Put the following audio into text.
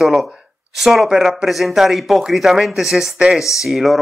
Solo per rappresentare ipocritamente se stessi, i loro